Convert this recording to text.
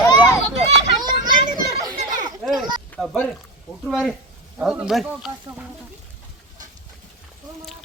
ಏ ಬರ್ರಿ, ಹುಟ್ರು ಬರ್ರಿ, ಹೌದು ಬರ್ರಿ.